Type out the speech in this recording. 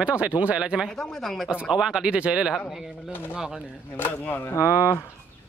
ไม่ต้องใส่ถุงใส่อะไรใช่ไหม ไม่ต้องไม่ต้องไม่ต้อง เอาวางกับดินเฉยๆเลยเหรอครับ นี่ไงมันเริ่มงอกแล้วเนี่ย มันเริ่มงอกแล้ว อ๋อ